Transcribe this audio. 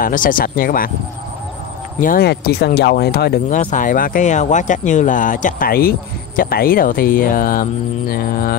Nó sẽ sạch nha các bạn. Nhớ nha, chỉ cần dầu này thôi, đừng có xài ba cái hóa chất như là chất tẩy. Chất tẩy rồi thì.